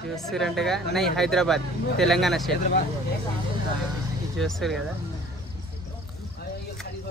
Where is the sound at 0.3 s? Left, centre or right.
Centre.